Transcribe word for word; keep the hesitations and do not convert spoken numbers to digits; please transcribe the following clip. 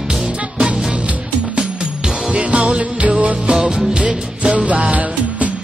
They only knew her for a little while.